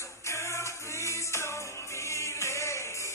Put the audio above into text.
Girl, please don't be late.